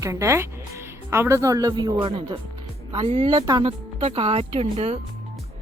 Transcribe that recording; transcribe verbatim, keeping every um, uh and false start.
അവിടെ നിന്നുള്ള വ്യൂ ആണിത്. നല്ല തണുത്ത കാറ്റുണ്ട്.